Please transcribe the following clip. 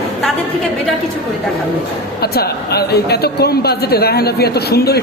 তাদের থেকে বেটার কিছু করে দেখাবো। আচ্ছা, আর এই এত কম বাজেটে রায়হান রাফি এত সুন্দর।